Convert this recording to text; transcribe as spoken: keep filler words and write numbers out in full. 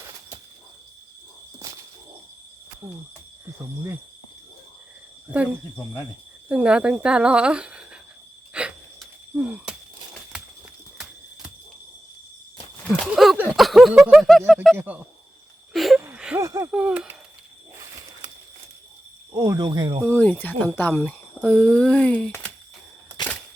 โอ้พี่สมมึงดิ ตั้ง กินผมแล้วนี่ ตั้งหน้าตั้งตารอ เดี๋ยวเกี่ยว โอ้โดนแข่งเนาะ เอ้ยจ้าต่ำๆนี่เอ้ย